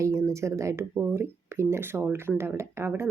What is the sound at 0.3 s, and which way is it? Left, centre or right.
Speech, right.